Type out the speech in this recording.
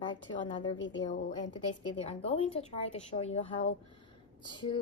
Back to another video, and today's video I'm going to try to show you how to